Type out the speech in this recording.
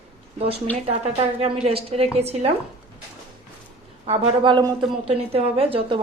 10 minute আটাটাকে আমি রেস্টে রেখেছিলাম। আবারও ভালো মতো মতো নিতে হবে। যত